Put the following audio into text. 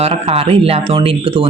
വേറെ കറി ഇല്ലാത്തതുകൊണ്ട് എനിക്ക് തോന്നി.